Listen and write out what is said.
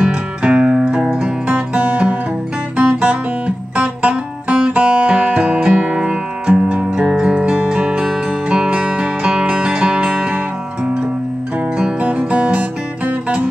(no speech)